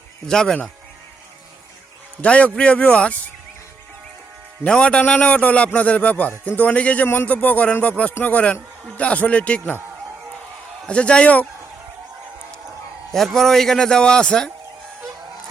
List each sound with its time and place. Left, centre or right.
0.3 s a man's voice: centre
2.2 s a man's voice: centre
4.6 s a man's voice: centre
7.1 s a man's voice: left
10.8 s a man's voice: centre
13.1 s a man's voice: centre